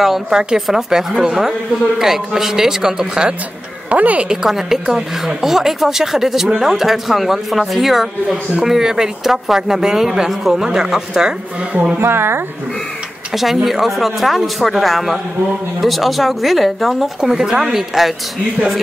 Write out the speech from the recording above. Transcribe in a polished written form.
Al een paar keer vanaf ben geklommen. Kijk, als je deze kant op gaat. Oh nee, ik kan. Oh, ik wou zeggen, dit is mijn nooduitgang. Want vanaf hier kom je weer bij die trap waar ik naar beneden ben gekomen. Daarachter. Maar er zijn hier overal tralies voor de ramen. Dus al zou ik willen, dan nog kom ik het raam niet uit. Of